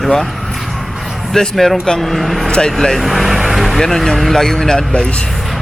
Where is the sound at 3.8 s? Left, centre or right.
Centre.